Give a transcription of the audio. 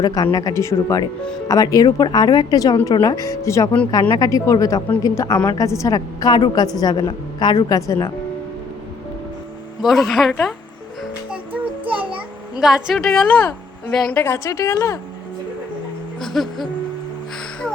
কান্নাকাটি শুরু করে। আবার এর উপর আরও একটা যন্ত্রণা যে যখন কান্নাকাটি করবে তখন কিন্তু আমার কাছে ছাড়া কারুর কাছে যাবে না, কারুর কাছে না। বড় পায়রাটা গাছে উঠে গেল, ব্যাংকটা গাছে উঠে গেল।